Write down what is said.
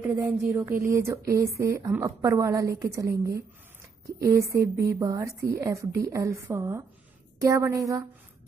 Greater than 0 के लिए जो ए से हम अपर वाला लेके चलेंगे कि ए से B bar CFD alpha क्या बनेगा?